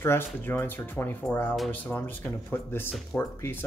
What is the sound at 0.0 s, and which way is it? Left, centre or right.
Speech, left.